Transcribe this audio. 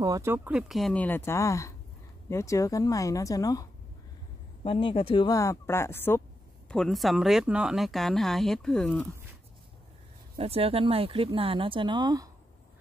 ขอจบคลิปแค่นี้แหละจ้า เดี๋ยวเจอกันใหม่เนาะจ้ะเนาะ วันนี้ก็ถือว่าประสบผลสำเร็จเนาะในการหาเห็ดผึ้ง แล้วเจอกันใหม่คลิปหน้าเนาะจ้ะเนาะ